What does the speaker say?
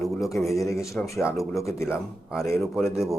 আলুগুলোকে ভেজে রেখেছিলাম সেই আলুগুলোকে দিলাম। আর এর উপরে দেব।